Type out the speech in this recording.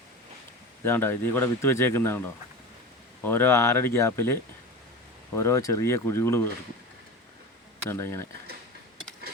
ഇതാണ്ടോ, ഇതിൽ കൂടെ വിത്ത് വെച്ചേക്കുന്നതാണ്ടോ. ഓരോ 6 അടി ഗ്യാപ്പിൽ ഓരോ ചെറിയ കുഴികൾ എടുക്കും. ഇതുണ്ടോ ഇങ്ങനെ.